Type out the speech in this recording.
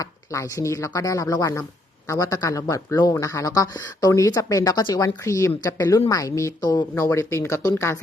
หลายชนิด แล้วก็ได้รับรางวัลนวัตกรรมระดับโลกนะคะ แล้วก็ตัวนี้จะเป็น Dr.J1 ครีม จะเป็นรุ่นใหม่มีตัวโนวาริตินกระตุ้นการ